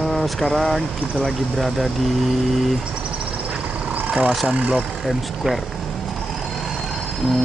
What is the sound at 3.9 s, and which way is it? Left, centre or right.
Vehicle, right.